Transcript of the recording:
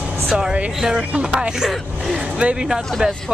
Sorry, never mind. Maybe not the best.